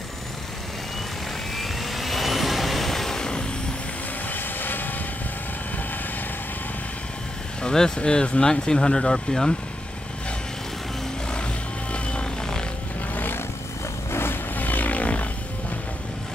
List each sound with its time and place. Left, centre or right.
1.6 s vehicle: centre
4.3 s vehicle: left
7.6 s speech: centre
11.9 s vehicle: left
13.1 s vehicle: left
14.1 s vehicle: left
14.5 s vehicle: left